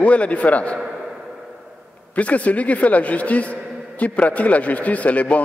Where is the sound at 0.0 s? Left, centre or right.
Left.